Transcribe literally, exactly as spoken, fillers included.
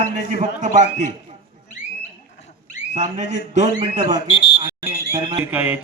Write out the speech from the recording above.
सामन्याची फक्त बाकी, सामन्याची दोन मिनिटं बाकी आणि दरम्यान. का?